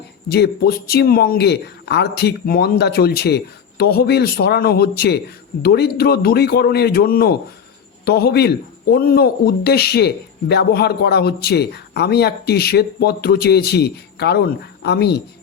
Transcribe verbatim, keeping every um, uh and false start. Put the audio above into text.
যে পশ্চিমবঙ্গে আর্থিক মন্দা চলছে, তহবিল সরানো হচ্ছে, দরিদ্র দূরীকরণের জন্য তহবিল অন্য উদ্দেশ্যে ব্যবহার করা হচ্ছে। আমি একটি শ্বেতপত্র চেয়েছি, কারণ আমি।